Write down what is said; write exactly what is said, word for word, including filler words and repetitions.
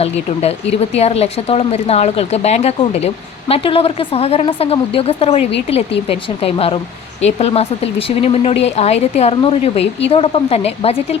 നൽകിയിട്ടുണ്ട്. ഇരുപത്തിയാറ് ലക്ഷത്തോളം വരുന്ന ആളുകൾക്ക് ബാങ്ക് അക്കൗണ്ടിലും മറ്റുള്ളവർക്ക് സഹകരണ സംഘം ഉദ്യോഗസ്ഥർ വഴി വീട്ടിലെത്തിയും പെൻഷൻ കൈമാറും. ഏപ്രിൽ മാസത്തിൽ വിഷുവിന് മുന്നോടിയായി ആയിരത്തി അറുന്നൂറ് രൂപയും ഇതോടൊപ്പം തന്നെ ബജറ്റിൽ.